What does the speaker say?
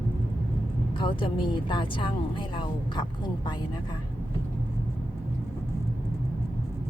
เขาจะมีตาชั่งให้เราขับขึ้นไปนะคะ